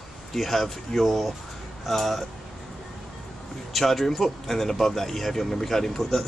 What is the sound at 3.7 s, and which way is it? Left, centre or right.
A man's voice, centre.